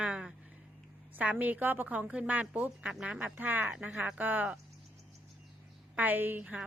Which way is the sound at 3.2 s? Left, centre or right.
Right.